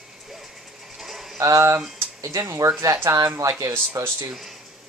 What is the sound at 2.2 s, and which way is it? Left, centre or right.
Speech, right.